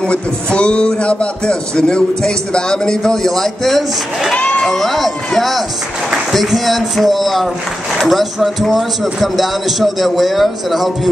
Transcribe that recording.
With the food, how about this? The new Taste of Amityville, you like this? All right, yes. Big hand for all our restaurateurs who have come down to show their wares, and I hope you